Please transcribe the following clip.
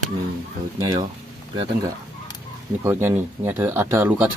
Ini bautnya ya, kelihatan nggak? Ini bautnya nih, ini ada luka.